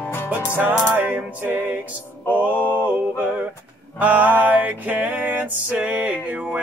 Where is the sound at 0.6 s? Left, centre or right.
Right.